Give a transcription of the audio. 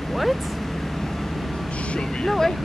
What? Show me. No, I.